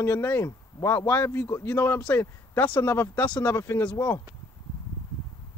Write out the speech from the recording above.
On your name? Why have you got, you know what I'm saying? That's another thing as well.